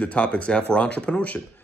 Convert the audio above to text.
The topics I have for entrepreneurship.